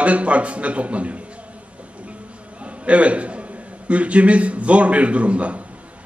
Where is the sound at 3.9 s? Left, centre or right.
Right.